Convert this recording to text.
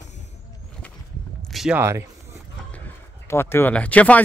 Fiare. Toate alea. Ce faci,